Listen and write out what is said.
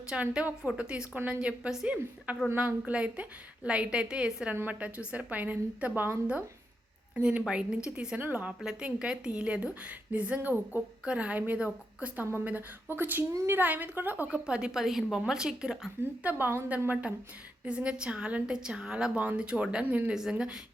అంటే ఒక ఫోటో తీసుకోండి అని చెప్పేసి అక్కడ ఉన్న అంకుల్ అయితే లైట్ అయితే వేసారనమాట. చూసారు పైన ఎంత బాగుందో. నేను బయట నుంచి తీసాను, లోపలైతే ఇంకా తీయలేదు. నిజంగా ఒక్కొక్క రాయి మీద, ఒక్కొక్క స్తంభం మీద, ఒక చిన్ని రాయి మీద కూడా ఒక 10-15 బొమ్మలు చెక్కారు. అంత బాగుందనమాట. నిజంగా చాలా అంటే చాలా బాగుంది చూడడానికి. నేను నిజంగా.